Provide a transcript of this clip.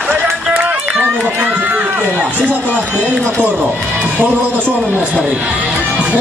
Näin ovat naiset liikkeellä. Sisältä lähtee Elina Toro, 3 Suomen mestari.